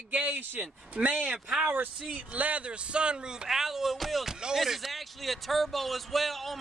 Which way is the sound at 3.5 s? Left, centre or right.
Centre.